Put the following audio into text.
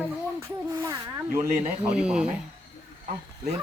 โยนเลนให้เขาดีกว่าไหม เอ้าเลน